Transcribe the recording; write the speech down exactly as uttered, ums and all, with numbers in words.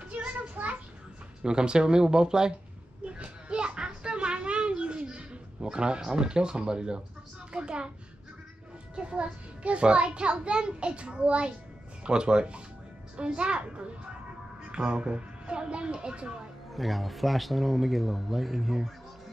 Do you wanna play? You wanna come sit with me? We'll both play? Yeah, after my round, you. Well, can I? I wanna kill somebody though. Good job. Guess what? Guess what? What? I tell them it's white. What's white? On that one. Oh, okay. Tell them it's white. I got a flashlight on. Let me get a little light in here.